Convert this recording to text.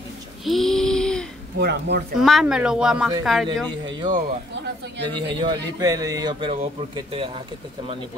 Por amor se Más me lo voy a mascar yo. Le dije yo, va. Le dije yo, Lipe, le dije yo, pero vos, ¿por qué te dejas que te esté manipulando?